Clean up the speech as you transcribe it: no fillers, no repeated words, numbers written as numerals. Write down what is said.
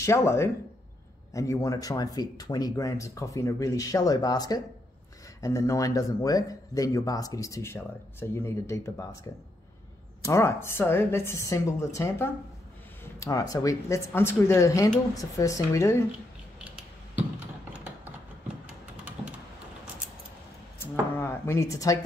Shallow and you want to try and fit 20 grams of coffee in a really shallow basket and the 9 doesn't work, then your basket is too shallow. So you need a deeper basket. All right, so let's assemble the tamper. All right, so let's unscrew the handle. It's the first thing we do. All right, we need to take